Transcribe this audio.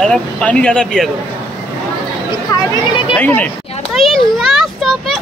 पानी ज़्यादा पिया करो। खाने के लिए क्या नहीं? तो ये लास्ट स्टॉप है।